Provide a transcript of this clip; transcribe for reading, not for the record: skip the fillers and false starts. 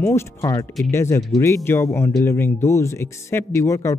Most part, it does a great job on delivering those except the workout.